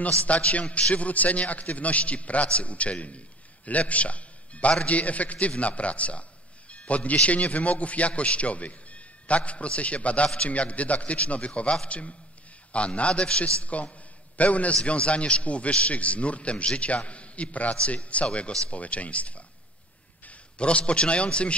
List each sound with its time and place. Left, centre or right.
0.0 s a man's voice: left